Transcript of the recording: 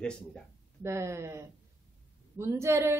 됐습니다. 네. 문제를